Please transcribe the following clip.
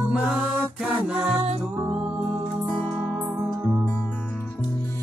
Kanato.